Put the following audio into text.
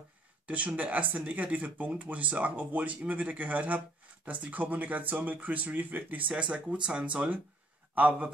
Das ist schon der erste negative Punkt, muss ich sagen, obwohl ich immer wieder gehört habe, dass die Kommunikation mit Chris Reeve wirklich sehr, sehr gut sein soll. Aber